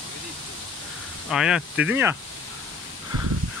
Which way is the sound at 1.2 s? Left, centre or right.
Centre.